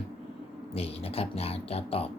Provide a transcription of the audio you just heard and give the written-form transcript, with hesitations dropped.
นี่นะครับนะจะตอบ